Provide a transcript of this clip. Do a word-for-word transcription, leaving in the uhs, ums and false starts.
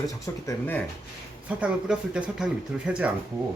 적셨기 때문에 설탕을 뿌렸을 때 설탕이 밑으로 새지 않고.